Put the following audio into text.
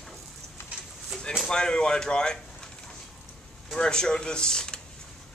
So it's inclined and we want to draw it. Remember I showed this.